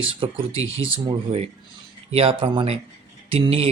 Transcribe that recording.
प्रकृती हीच मूळ होय. याप्रमाणे तिन्ही.